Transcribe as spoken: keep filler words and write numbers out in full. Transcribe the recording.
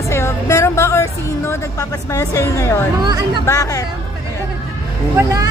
Sa'yo, meron ba or sino nagpapasmile sa'yo ngayon? Mga anak ko, Bakit? Syempre. Wala.